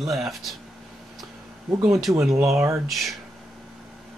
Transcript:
Left. We're going to enlarge.